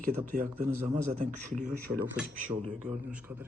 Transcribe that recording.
İlk etapta yaktığınız zaman zaten küçülüyor. Şöyle ufacık bir şey oluyor gördüğünüz kadarıyla.